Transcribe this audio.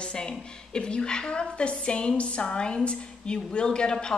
Same. If you have the same signs, you will get a